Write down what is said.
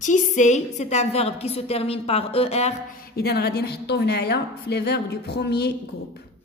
Tisser, c'est un verbe qui se termine par ER. إذا غادي نحطو هنايا في les verbes du premier groupe.